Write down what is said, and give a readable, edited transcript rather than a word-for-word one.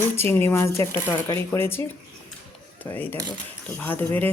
চিংড়ি মাছ দিয়ে একটা তরকারি করেছি। তো এই দেখো, তো ভাত বেড়ে।